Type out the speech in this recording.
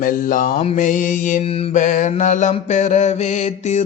எல்லாம் மெய் இன்ப நலம் பெறவே.